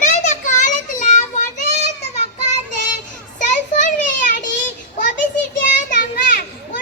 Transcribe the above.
இந்த காலத்துல ஒரே உட்காந்து செல்போன் விளையாடி ஒபிசிட்டியா இருந்தாங்க.